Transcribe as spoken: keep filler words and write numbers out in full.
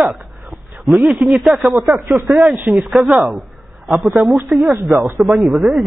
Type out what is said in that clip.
Так. Но если не так, а вот так, что ж ты раньше не сказал? А потому что я ждал, чтобы они возразили.